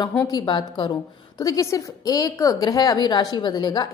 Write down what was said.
ग्रहों की बात करूं तो देखिए, सिर्फ एक ग्रह अभी राशि बदलेगा।